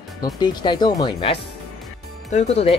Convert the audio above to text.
乗っていきたいと思います。ということで、